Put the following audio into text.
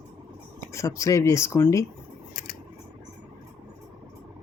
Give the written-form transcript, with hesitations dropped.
Subscribe చేసుకోండి.